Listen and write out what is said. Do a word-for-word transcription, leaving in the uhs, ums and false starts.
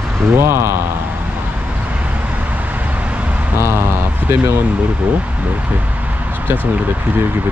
우와. 아, 부대명은 모르고 뭐 이렇게 십자성 부대, 비둘기 부대.